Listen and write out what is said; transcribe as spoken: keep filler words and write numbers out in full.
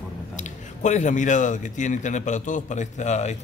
¿Cuál es la mirada que tiene Internet para Todos para esta, esta